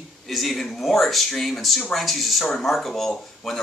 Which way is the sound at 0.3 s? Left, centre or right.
Centre.